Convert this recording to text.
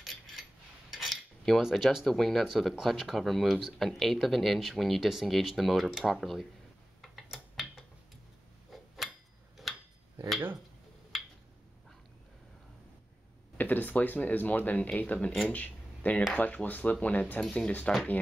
You must adjust the wing nut so the clutch cover moves an eighth of an inch when you disengage the motor properly. There you go. If the displacement is more than an eighth of an inch, then your clutch will slip when attempting to start the